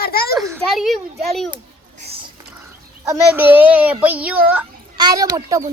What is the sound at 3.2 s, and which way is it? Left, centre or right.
A child's voice, centre.